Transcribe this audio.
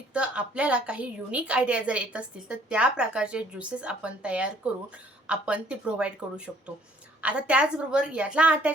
तर आपल्याला काही युनिक आयडिया जर येत असतील, तर त्या प्रकारचे ज्युसेस आपण तयार करून आपण ते प्रोव्हाइड करू शकतो. आता त्याचबरोबर यातला अटॅच.